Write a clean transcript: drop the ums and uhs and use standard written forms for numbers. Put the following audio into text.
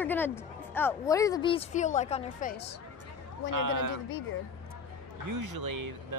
What do the bees feel like on your face when you're gonna do the bee beard? Usually the